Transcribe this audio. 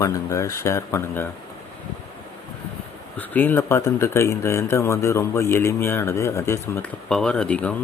பண்ணுங்கள், ஷேர் பண்ணுங்கள். ஸ்க்ரீனில் பார்த்துட்டு இருக்க இந்த எந்திரம் வந்து ரொம்ப எளிமையானது, அதே சமயத்தில் பவர் அதிகம்.